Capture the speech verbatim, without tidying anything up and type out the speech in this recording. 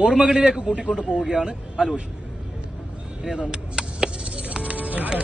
ഓർമ്മകളിലേക്ക് കൂട്ടിക്കൊണ്ടു പോവുകയാണ് അലോഷി. ഇനി ഏതാണ്?